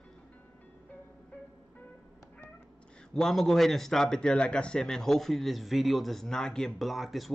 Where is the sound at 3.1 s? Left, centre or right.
Centre.